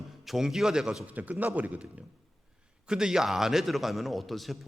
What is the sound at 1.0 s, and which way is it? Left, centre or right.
A man's voice, right.